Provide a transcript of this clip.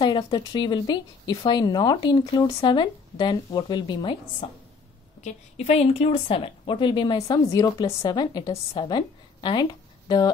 Side of the tree will be, if I not include 7, then what will be my sum? Okay, if I include 7, what will be my sum? 0 plus 7, it is 7, and the